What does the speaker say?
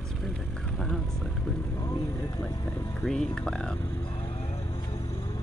That's where the clouds look really weird, like that green cloud.